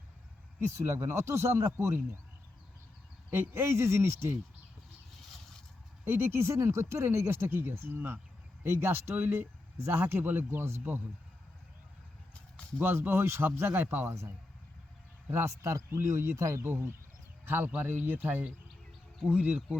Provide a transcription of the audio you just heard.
কিচ্ছু লাগবে না, অথচ আমরা করি না। এই এই যে জিনিসটাই, এইটা কি চেনেন? করতে পারেন এই গাছটা কি গাছ? না। এই গাছটা হইলে যাহাকে বলে গজবহই। গজবহই সব জায়গায় পাওয়া যায়, রাস্তার কুলে ইয়ে থাকে বহুত, খাল পারে ইয়ে থাকে, পুকুরের।